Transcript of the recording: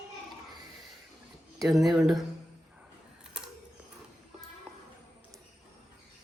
ഒന്നേ വേണ്ടു.